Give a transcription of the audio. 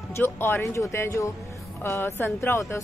जो ऑरेंज होते हैं, जो संतरा होता है।